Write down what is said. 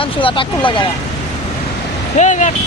সুদা টাক্কুর লাগায়া।